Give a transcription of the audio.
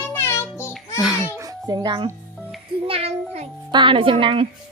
เสียงดัง ตาเนี่ยเสียงดัง